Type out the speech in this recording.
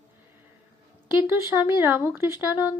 কিন্তু স্বামী রামকৃষ্ণানন্দ।